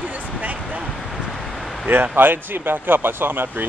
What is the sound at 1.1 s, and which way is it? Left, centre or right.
Vehicle, centre.